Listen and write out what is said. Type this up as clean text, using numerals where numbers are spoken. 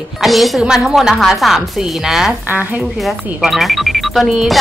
อันนี้ซื้อมาทั้งหมดนะคะ3สีนะให้ดูทีละสีก่อนนะ ตัวนี้จะ